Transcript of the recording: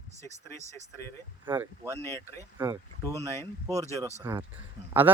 6363 ರೀ. ಹಾಂ ರೀ. 18 ರೀ. ಹಾಂ ರೀ. 2940 ಸರ್. ಹಾಂ ರೀ. ಅದ.